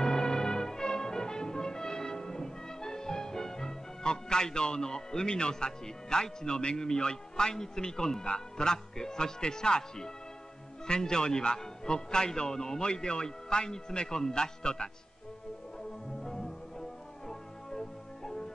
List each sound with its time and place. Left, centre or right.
0.0 s music: left
10.9 s a man's voice: left
16.2 s music: centre